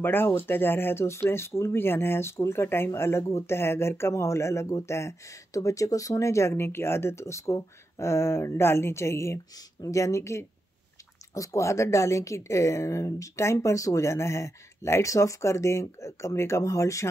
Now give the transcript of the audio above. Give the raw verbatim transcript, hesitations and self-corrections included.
बड़ा होता जा रहा है तो उसने स्कूल भी जाना है, स्कूल का टाइम अलग होता है, घर का माहौल अलग होता है, तो बच्चे को सोने जागने की आदत उसको डालनी चाहिए। यानी कि उसको आदत डालें कि टाइम पर सो जाना है, लाइट्स ऑफ कर दें, कमरे का माहौल शांत।